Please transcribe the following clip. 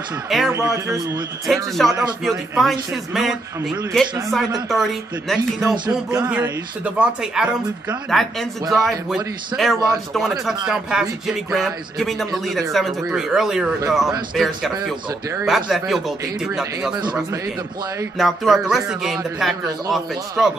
Aaron Rodgers takes a shot down the field. He finds his man. They get inside the 30. Next thing you know, boom, boom here to Davante Adams. That ends the drive with Aaron Rodgers throwing a touchdown pass to Jimmy Graham, giving them the lead at 7-3. Earlier, the Bears got a field goal. But after that field goal, they did nothing else for the rest of the game. Now, throughout the rest of the game, the Packers offense struggled.